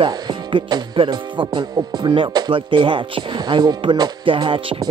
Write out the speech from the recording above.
Bitches better fucking open up like they hatch. I open up the hatch.